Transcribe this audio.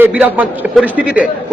বিরাজমান পরিস্থিতিতে।